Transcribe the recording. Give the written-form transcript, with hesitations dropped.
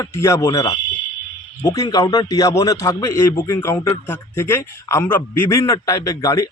টিয়াবনে রাখবো। Booking counter টিয়াবনে থাকবে। এই বুকিং কাউন্টার থেকে আমরা বিভিন্ন টাইপের গাড়ি।